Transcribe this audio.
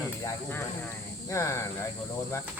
ยายอุ้ม น่าไอ้หัวโลนวะ